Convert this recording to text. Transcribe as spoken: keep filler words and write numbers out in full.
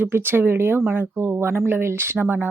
చూపించే వీడియో మనకు వనంలో వెలిసిన మన.